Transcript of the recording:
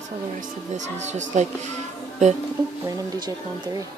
So the rest of this is just like the random DJ Clone 3.